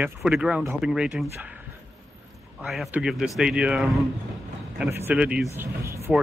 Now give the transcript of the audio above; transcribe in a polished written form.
For the groundhopping ratings, I have to give the stadium and the facilities 4